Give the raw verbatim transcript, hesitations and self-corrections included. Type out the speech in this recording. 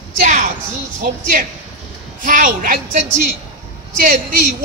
价值重建，浩然正气，建立。